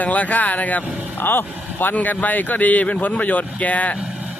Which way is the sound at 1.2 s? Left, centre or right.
Left.